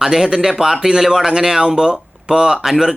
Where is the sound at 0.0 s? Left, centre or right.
Centre.